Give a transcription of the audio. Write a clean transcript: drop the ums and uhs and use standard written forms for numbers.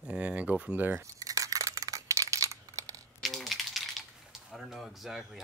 and go from there. I don't know exactly